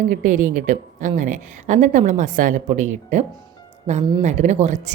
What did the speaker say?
കിട്ടും, എരിയും കിട്ടും. അങ്ങനെ എന്നിട്ട് നമ്മൾ മസാലപ്പൊടി ഇട്ട് നന്നായിട്ട് പിന്നെ കുറച്ച്.